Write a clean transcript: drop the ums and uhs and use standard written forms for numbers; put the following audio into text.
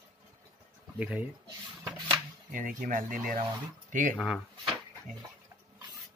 दिखाइए। ये देखिए मैं हल्दी ले रहा हूँ अभी, ठीक है। हाँ।